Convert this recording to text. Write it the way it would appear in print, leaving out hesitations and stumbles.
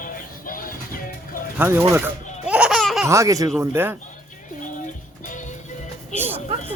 하은이 오늘 강하게 즐거운데?